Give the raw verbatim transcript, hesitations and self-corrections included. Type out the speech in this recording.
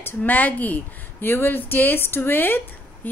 Maggi. You will taste with.